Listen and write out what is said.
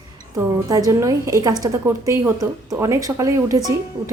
তো তাই জন্যই এই কাজটা তো করতেই হতো। তো অনেক সকালেই উঠেছি, উঠে।